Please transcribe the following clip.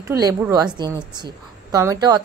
একটু লেবুর রস দিয়ে নিচ্ছি। টমেটো।